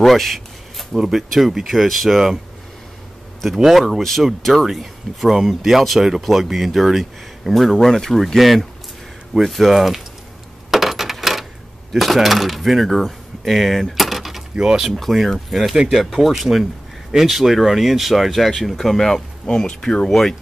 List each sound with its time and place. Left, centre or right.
0.0 s a sound: centre
0.9 s speech: centre
3.5 s speech: centre
4.4 s speech: centre
4.6 s speech: centre
9.4 s speech: centre
10.7 s coin: centre
11.9 s speech: centre
14.6 s speech: centre
15.0 s speech: centre